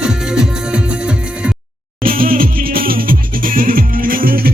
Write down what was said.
(no speech)